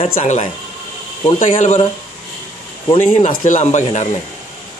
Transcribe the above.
चांगला आहे. कोणता घ्याल बरं? कोणीही नासलेला आंबा घेणार नाही.